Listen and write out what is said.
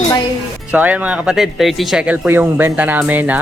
So ayan mga kapatid, 30 shekel po yung benta namin.